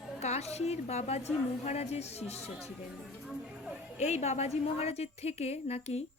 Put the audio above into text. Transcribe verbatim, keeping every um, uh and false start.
কাশীর বাবাজি মহারাজের শিষ্য ছিলেন। এই বাবাজি মহারাজের থেকে নাকি।